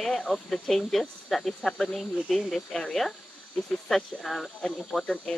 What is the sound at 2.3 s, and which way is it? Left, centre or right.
Speech, centre.